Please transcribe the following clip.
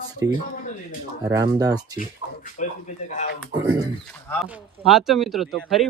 શ્રી રામદાસજી. હા તો મિત્રો, તો ફરી.